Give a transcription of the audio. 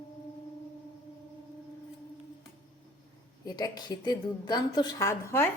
এটা খেতে দুর্দান্ত স্বাদ হয়।